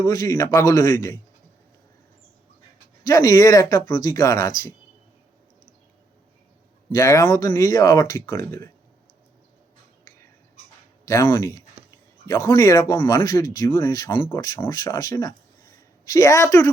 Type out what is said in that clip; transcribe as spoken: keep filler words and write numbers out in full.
বসি না পাগল হয়ে যাই। জানি এর একটা প্রতিকার আছে, জায়গা মতো নিয়ে যাও, আবার ঠিক করে দেবে। তেমনই যখনই এরকম মানুষের জীবনে সংকট সমস্যা আসে না, সে এতটুকু।